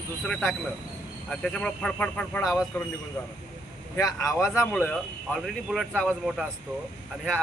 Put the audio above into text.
दुसरं टाकणं आणि त्याच्यामुळं फडफड फडफड आवाज करून निघून जाणं. ह्या आवाजामुळं ऑलरेडी बुलेटचा आवाज मोठा असतो आणि ह्या.